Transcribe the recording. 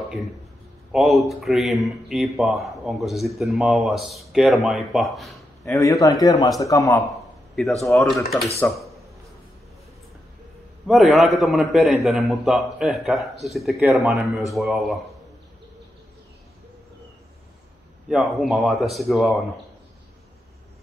Oat Cream IPA, onko se sitten mallas kerma IPA? Eli jotain kermaista kamaa pitäisi olla odotettavissa. Väri on aika tommonen perinteinen, mutta ehkä se sitten kermainen myös voi olla. Ja humalaa tässä kyllä on.